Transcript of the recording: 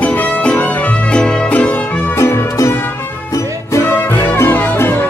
(no speech)